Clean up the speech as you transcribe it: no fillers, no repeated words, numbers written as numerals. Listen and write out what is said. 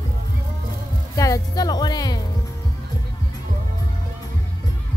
Cas lawv tsis txawj los ua ne.